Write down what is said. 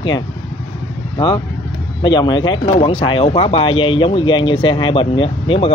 Nha. Đó, nó dòng này khác, nó vẫn xài ổ khóa 3 giây giống như gan như xe hai bình nha. Nếu mà.